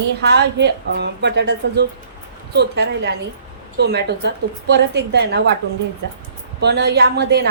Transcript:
हा हे बटाट्याचा जो चोथ्या राहिला आणि टोमॅटोचा तो परत एकदा आहे ना वाटून घ्यायचा. पण यामध्ये ना.